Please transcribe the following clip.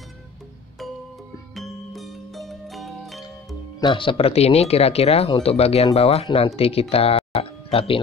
Nah, seperti ini kira-kira untuk bagian bawah, nanti kita rapiin.